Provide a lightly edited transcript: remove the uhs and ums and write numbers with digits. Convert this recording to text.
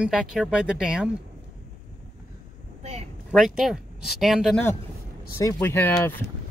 Back here by the dam. Where? Right there, standing up. See, we have.